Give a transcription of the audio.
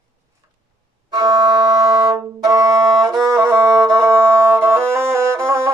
(no speech)